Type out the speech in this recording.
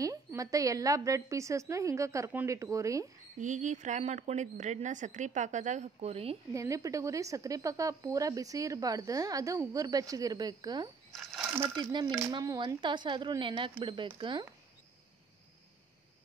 ಮತ್ತು ಎಲ್ಲ ಬ್ರೆಡ್ ಪೀಸಸ್ನು ಹಿಂಗೆ ಕರ್ಕೊಂಡು ಇಟ್ಕೋರಿ. ಈಗ ಈ ಫ್ರೈ ಮಾಡ್ಕೊಂಡಿದ್ದ ಬ್ರೆಡ್ನ ಸಕ್ರೆ ಪಾಕದಾಗ ಹಾಕೋರಿ. ನೆನಪಿಟ್ಕೋರಿ, ಸಕ್ರೆ ಪಾಕ ಪೂರಾ ಬಿಸಿ ಇರಬಾರ್ದು, ಅದು ಉಗುರು ಬೆಚ್ಚಗಿರ್ಬೇಕು. ಮತ್ತು ಇದನ್ನ ಮಿನಿಮಮ್ 1 ತಾಸಾದರೂ ನೆನೆಯಕ್ಕೆ ಬಿಡಬೇಕು.